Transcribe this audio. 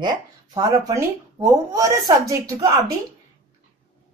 Follow பண்ணி ஒவ்வொரு சப்ஜெக்ட்டுக்கும் அப்படி.